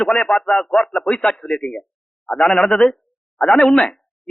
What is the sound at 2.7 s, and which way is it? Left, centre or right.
A man's voice, centre.